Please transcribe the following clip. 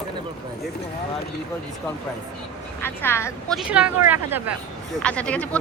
Reasonable price. But because discount price. আচ্ছা, 2500 টাকা করে রাখা যাবে। আচ্ছা, ঠিক আছে।